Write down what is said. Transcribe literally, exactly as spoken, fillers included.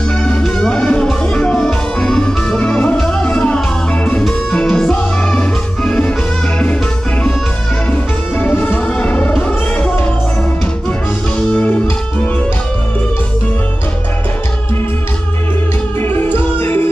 Y baila bonito, con fortaleza. Eso. Que suene rico.